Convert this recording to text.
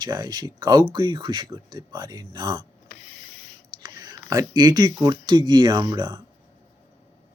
চায় সে কাউকেই খুশি করতে পারে না। আর এটি করতে গিয়ে আমরা